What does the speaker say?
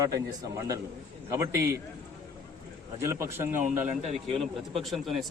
పోరాటం చేస్తాం మండలిలో. కాబట్టి ప్రజల పక్షంగా ఉండాలంటే అది కేవలం ప్రతిపక్షంతోనే.